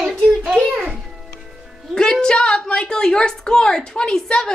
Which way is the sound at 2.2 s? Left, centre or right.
Centre.